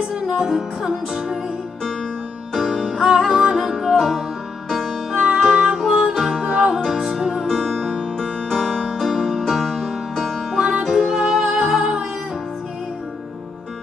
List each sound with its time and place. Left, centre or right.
0.1 s music: centre
2.5 s music: centre
5.1 s music: centre